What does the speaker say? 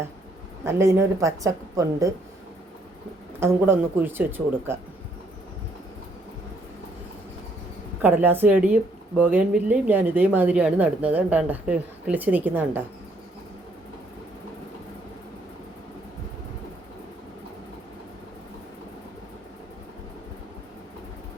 നല്ല ഇതിനൊരു പച്ചപ്പുണ്ട്, അതും കൂടെ ഒന്ന് കുഴിച്ച് വെച്ച് കൊടുക്കുക. കടലാസ് ചെടിയും ബോഗൈൻവില്ലയും ഞാൻ ഇതേമാതിരിയാണ് നടുന്നത്. കണ്ടാ കിളിച്ച് നിൽക്കുന്ന കണ്ടാ.